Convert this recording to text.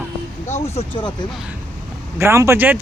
गाँव स्वच्छ रहते ना। ग्राम पंचायत।